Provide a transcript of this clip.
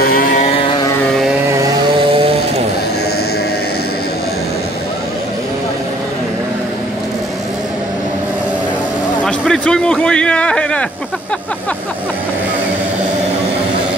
A špricuj mu chvojí, ne.